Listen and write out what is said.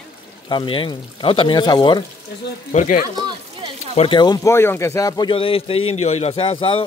También. No, también el sabor. Porque un pollo, aunque sea pollo de este indio y lo sea asado,